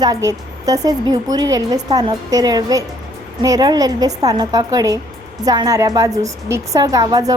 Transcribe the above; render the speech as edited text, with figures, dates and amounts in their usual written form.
जागेत तसेच भिवपुरी रेल्वे स्थानक ते नेरळ रेल्वे स्थानकाकडे जाणाऱ्या बाजूस डिकसळ गावाजवळ.